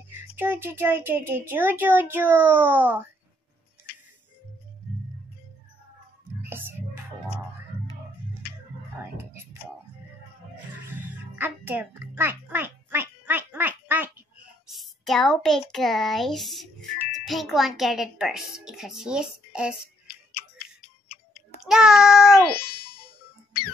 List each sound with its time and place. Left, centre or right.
0.4 s a child's voice: centre
6.4 s music: centre
7.3 s music: centre
9.1 s a sound: centre
10.9 s music: centre
14.7 s a sound: centre
15.7 s a child's voice: centre
21.6 s a child's voice: centre
22.6 s music: left